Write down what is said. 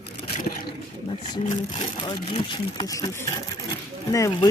На ціннику, а дівчинки щось не.